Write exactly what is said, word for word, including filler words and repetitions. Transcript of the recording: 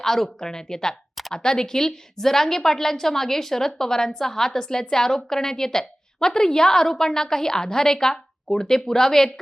आरोप करण्यात येतात. आता देखील जरांगे पाटलांच्या मागे शरद पवारांचा हात असल्याचे आरोप करण्यात येत आहेत. मात्र या आरोपांना काही आधार आहे का? कोणते पुरावे आहेत?